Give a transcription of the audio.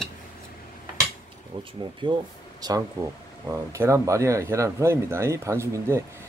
오추목표 장국, 계란 말이 아니라 계란 후라이입니다. 반숙인데.